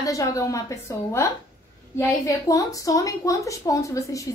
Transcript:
Joga uma pessoa. E aí vê quantos, somem quantos pontos vocês fizeram.